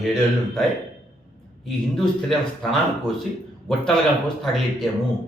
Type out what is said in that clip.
7 ఏళ్ళు ఉంటాయి. ఈ హిందూ స్త్రీల స్తనాలు కోసి గుట్టలుగా కోసి తగలెట్టాము.